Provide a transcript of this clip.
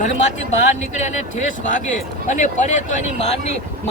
ઘરમાંથી બહાર નીકળે અને ઠેસ વાગે અને પડે તો એની મારની.